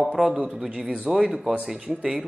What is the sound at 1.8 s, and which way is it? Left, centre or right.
Speech, right.